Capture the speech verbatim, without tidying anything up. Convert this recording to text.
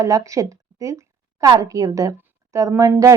कला क्षेत्रातील कारकीर्द. तर मंडळी.